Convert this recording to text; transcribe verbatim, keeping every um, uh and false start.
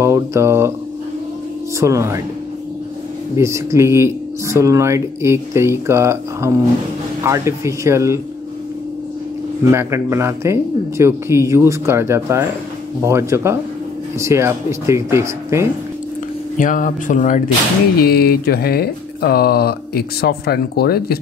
About the solenoid. Basically solenoid एक तरीका हम आर्टिफिशियल मैग्नेट बनाते हैं जो कि यूज़ करा जाता है बहुत जगह। इसे आप इस तरीके देख सकते हैं। यहाँ आप सोलेनॉइड देखेंगे, ये जो है एक soft iron core है जिस।